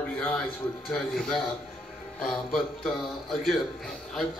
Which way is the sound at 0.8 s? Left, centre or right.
Centre.